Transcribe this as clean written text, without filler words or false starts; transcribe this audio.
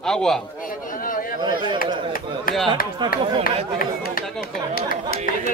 Agua. Ya. Está cojo. Está cojo.